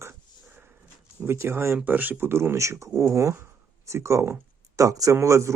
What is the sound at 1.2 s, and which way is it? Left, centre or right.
Speech, right.